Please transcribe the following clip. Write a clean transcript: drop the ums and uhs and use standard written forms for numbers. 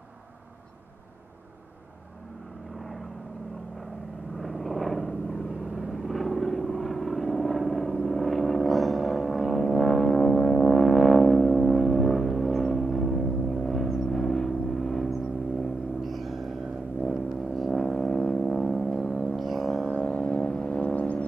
(no speech)